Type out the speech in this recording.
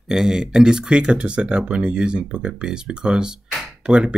And it's quicker to set up when you're using PocketBase, because PocketBase